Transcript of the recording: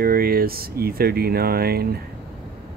Here is E39.